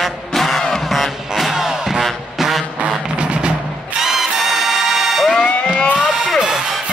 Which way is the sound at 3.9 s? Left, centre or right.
Centre.